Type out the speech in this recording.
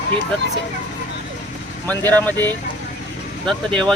ही दत्त मंदिरामध्ये दत्तदेवा.